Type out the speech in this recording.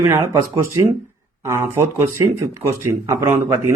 First question, fourth question, fifth question, அப்புறம் வந்து பார்த்தீங்கன்னா.